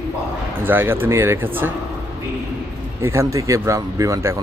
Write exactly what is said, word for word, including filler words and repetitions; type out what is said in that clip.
জায়গাতে নিয়ে রেখেছে। এখান থেকে বিমানটা এখন।